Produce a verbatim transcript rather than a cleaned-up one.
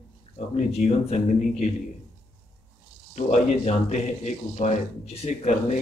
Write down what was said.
अपनी जीवन संगिनी के लिए। तो आइए जानते हैं एक उपाय जिसे करने।